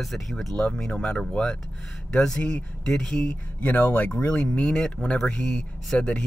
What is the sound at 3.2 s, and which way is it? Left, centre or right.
Speech, left.